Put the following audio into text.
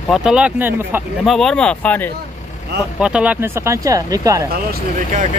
Потолок ni nima bormi? Fani. Потолок nisi qancha? Rekani. Потолочный река aka.